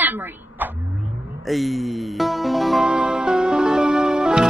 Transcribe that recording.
Memory. Hey.